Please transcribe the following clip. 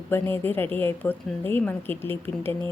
అనేది రెడీ అయిపోతుంది మనకి ఇడ్లీ పిండి అనేది.